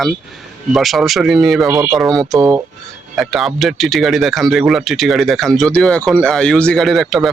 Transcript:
বা সরাসরি নিয়ে ব্যবহার করার মতো একটা আপডেট টিটি গাড়ি দেখান, রেগুলার টিটি গাড়ি দেখান। যদিও এখন ইউজি গাড়ির একটা।